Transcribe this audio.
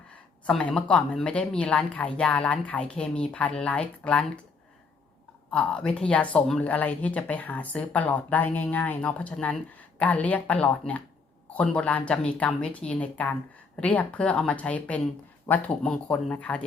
สมัยเมื่อก่อนมันไม่ได้มีร้านขายยาร้านขายเคมีภัณฑ์ร้าน วิทยาสมหรืออะไรที่จะไปหาซื้อประหลอดได้ง่ายๆเนาะเพราะฉะนั้นการเรียกประหลอดเนี่ย คนโบราณจะมีกรรมวิธีในการเรียกเพื่อเอามาใช้เป็นวัตถุมงคลนะคะ